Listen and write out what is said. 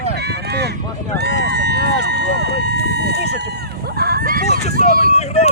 Антон, Мяч берем, слушайте, полчаса вы не играли.